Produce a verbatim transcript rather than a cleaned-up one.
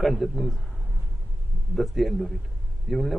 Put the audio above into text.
Can't, that means that's the end of it. You will never.